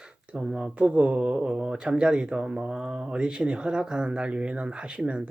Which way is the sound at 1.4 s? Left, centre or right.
Centre.